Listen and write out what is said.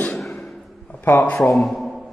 Apart from